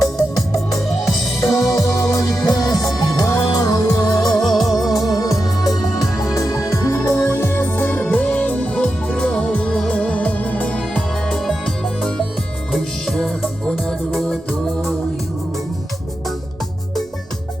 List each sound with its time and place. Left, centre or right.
0.0 s organ: left
1.5 s music: left
4.4 s music: centre
5.0 s music: left; by 12.2 s centre
13.7 s music: centre